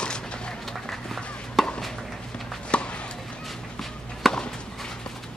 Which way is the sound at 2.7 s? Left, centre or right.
Left.